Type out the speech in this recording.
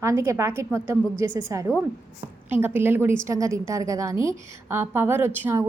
అందుకే ప్యాకెట్ మొత్తం బుక్ చేసేసారు. ఇంకా పిల్లలు కూడా ఇష్టంగా తింటారు కదా అని. పవర్ వచ్చినా.